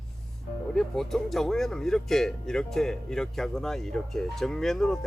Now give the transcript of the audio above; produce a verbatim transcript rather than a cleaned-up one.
우리 보통 잡으면 이렇게 이렇게 이렇게 하거나 이렇게 정면으로.